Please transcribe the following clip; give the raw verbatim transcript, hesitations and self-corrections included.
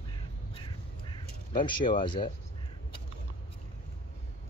بەم شێوازە.